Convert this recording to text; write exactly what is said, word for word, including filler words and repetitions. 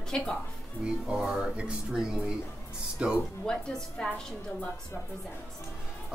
Kickoff. We are extremely stoked. What does Fashion Deluxe represent?